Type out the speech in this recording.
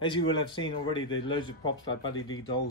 As you will have seen already, there are loads of props like Buddy Lee dolls.